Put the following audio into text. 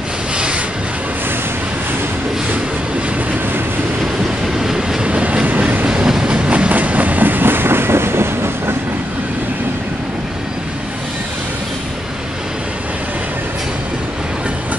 (no speech)